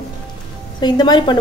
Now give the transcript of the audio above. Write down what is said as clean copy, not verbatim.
So இந்த மாதிரி.